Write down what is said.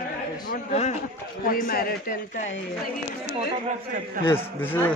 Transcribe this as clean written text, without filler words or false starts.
Pre marital का है। Yes, this is.